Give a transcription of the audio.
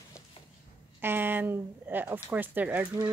And of course, there are